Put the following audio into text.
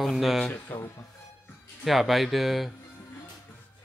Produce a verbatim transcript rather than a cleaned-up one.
Dan, uh, kopen. Ja, bij de...